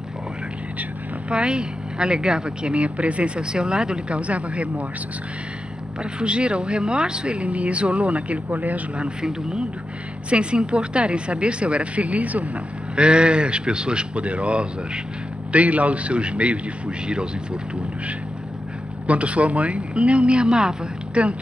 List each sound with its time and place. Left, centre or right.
1.3 s speech: right
4.2 s speech: right
6.1 s speech: right
7.4 s speech: right
9.2 s speech: centre
10.3 s speech: right
12.9 s speech: right
19.0 s speech: right